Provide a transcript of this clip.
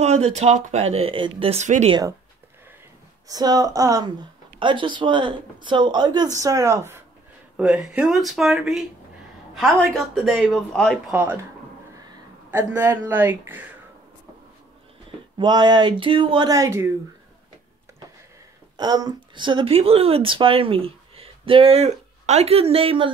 Want to talk about it in this video. So, I'm going to start off with who inspired me, how I got the name of iPod, and then, like, why I do what I do. So the people who inspired me, I could name a